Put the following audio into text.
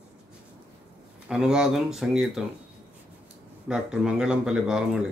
అనువాదం, సంగీతం డాక్టర్ మంగళంపల్లి బాలమురళి.